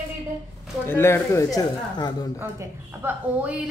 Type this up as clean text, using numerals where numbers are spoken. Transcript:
എല്ലായിടത്തും വെച്ചത്. അതുകൊണ്ട്. ഓക്കെ, അപ്പൊ ഓയിൽ.